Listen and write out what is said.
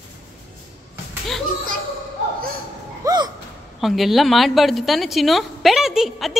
ಹಂಗೆಲ್ಲ ಮಾಡಬಾರ್ದು ತಾನೆ ಚಿನ್ನು. ಬೇಡ ಅದ್ದಿ ಅದ್ದಿ.